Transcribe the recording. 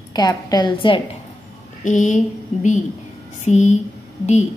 Capital Z, A B C D.